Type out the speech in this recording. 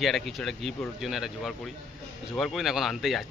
একটা কিছু একটা গিফট ওর জন্য একটা জোগাড় করি না, এখন আনতে যাচ্ছি।